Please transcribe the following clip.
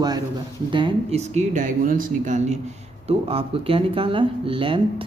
होगा। Then इसकी diagonals निकालनी है, तो आपको क्या निकालना है, लेंथ।